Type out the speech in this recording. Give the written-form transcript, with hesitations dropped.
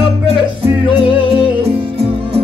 Preciosa.